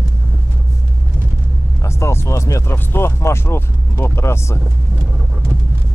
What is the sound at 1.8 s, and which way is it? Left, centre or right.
Speech, left.